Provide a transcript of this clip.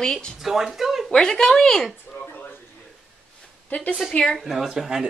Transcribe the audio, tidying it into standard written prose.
Bleach. It's going, it's going. Where's it going? What all colors did you get? Did it disappear? No, it's behind it.